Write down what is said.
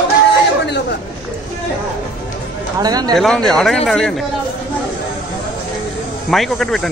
ఎలా ఉంది? అడగండి అడగండి. మైక్ ఒకటి పెట్టండి.